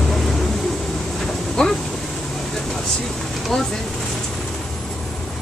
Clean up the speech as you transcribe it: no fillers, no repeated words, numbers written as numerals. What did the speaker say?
¿Cómo? Así. Oh, sí.